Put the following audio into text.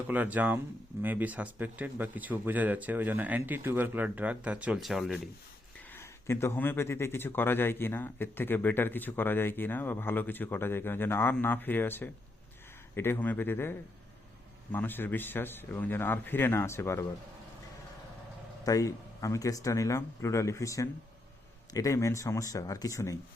Tubercular germ may be suspected বা কিছু বোঝা যাচ্ছে, ওই জন্য anti tubercular drug তার চলছে অলরেডি। কিন্তু হোমিওপ্যাথিতে কিছু করা যায় কি না, এর থেকে বেটার কিছু করা যায় কি না, বা ভালো কিছু করা যায় কিনা, যেন আর না ফিরে আসে, এটাই হোমিওপ্যাথিতে মানুষের বিশ্বাস, এবং যেন আর ফিরে না আসে বারবার। তাই আমি কেসটা নিলাম প্লুরাল ইফিউশন, এটাই মেন সমস্যা, আর কিছু নেই।